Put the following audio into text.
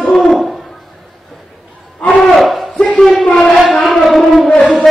छु। अब सिक्किममा रहेका हाम्रो गुरुङ।